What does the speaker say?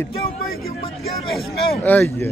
ما تقابحش معاهم. اي.